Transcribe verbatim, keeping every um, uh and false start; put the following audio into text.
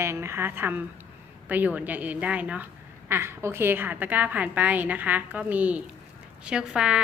งนะคะทำ ประโยชน์อย่างอื่นได้เนาะอ่ะโอเคค่ะตะกร้าผ่านไปนะคะ ก็มี เชือกฟาง